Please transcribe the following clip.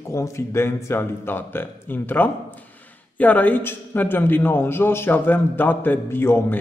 Confidențialitate. Intrăm. Iar aici mergem din nou în jos și avem date biometrice.